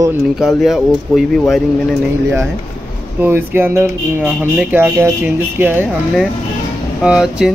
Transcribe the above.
निकाल दिया, वो कोई भी वायरिंग मैंने नहीं लिया है। तो इसके अंदर हमने क्या क्या चेंजेस किया है, हमने चेंज।